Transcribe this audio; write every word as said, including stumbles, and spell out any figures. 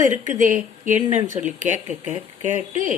இருக்குதே என்னன்னு சொல்லி கேட்க கேட்க கேட்டு.